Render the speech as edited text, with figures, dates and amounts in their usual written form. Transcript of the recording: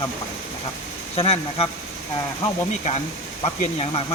ซ้ำไปนะครับ ฉะนั้นนะครับ เฮาบ่มีการปรับเปลี่ยนอหย่างมาก